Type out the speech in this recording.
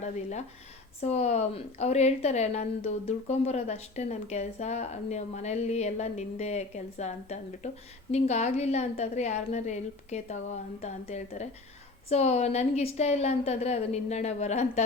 ಮಾಡೋದಿಲ್ಲ. ಸೊ ಅವ್ರು ಹೇಳ್ತಾರೆ, ನಂದು ದುಡ್ಕೊಂಬರೋದು ಅಷ್ಟೇ ನನ್ನ ಕೆಲಸ, ಮನೆಯಲ್ಲಿ ಎಲ್ಲ ನಿನ್ನದೇ ಕೆಲಸ ಅಂತ ಅಂದ್ಬಿಟ್ಟು. ನಿಂಗೆ ಆಗಲಿಲ್ಲ ಅಂತಂದರೆ ಯಾರನ್ನಾರು ಎಲ್ಪ್ಗೆ ತಗೋ ಅಂತ ಅಂತ ಹೇಳ್ತಾರೆ. ಸೊ ನನಗಿಷ್ಟ ಇಲ್ಲ ಅಂತಂದರೆ ಅದು ನಿನ್ನ ಹಣೆಬರಹ ಅಂತ.